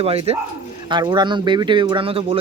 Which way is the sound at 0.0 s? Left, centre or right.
Right.